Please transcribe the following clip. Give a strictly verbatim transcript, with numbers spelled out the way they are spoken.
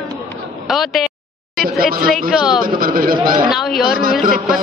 Oh, ते it's it's like now here we will sit for.